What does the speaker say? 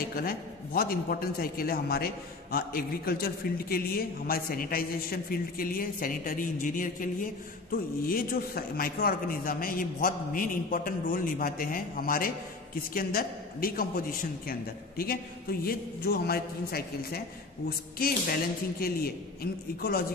Cycle है, बहुत important cycle है हमारे एग्रीकल्चर फील्ड के लिए, हमारे सैनिटाइजेशन फील्ड के लिए, सैनिटरी इंजीनियर के लिए। तो ये जो माइक्रो ऑर्गेनिज्म है ये बहुत main important role निभाते हैं हमारे किसके अंदर, डिकम्पोजिशन के अंदर, ठीक है। तो ये जो हमारे तीन साइकिल्स हैं उसके बैलेंसिंग के लिए इन इकोलॉजी।